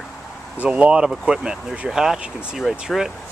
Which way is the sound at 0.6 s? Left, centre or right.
Right.